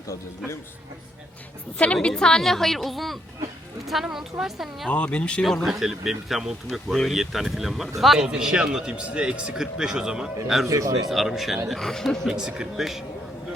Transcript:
Alacağız biliyor musun? Senin bir tane, hayır, uzun bir tane montun var senin ya. Aa, benim şey var lan. Benim bir tane montum yok bu arada. 7 tane falan var da. Var. Bir şey anlatayım size. Eksi 45 o zaman. Erzurum'dayız. Armışen'de. Eksi 45.